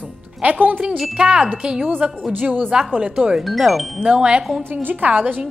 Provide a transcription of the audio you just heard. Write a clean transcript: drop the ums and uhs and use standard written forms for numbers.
É contraindicado quem usa o DIU usar coletor? Não, não é contraindicado a gente